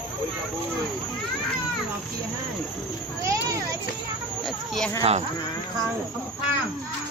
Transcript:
Kia ha.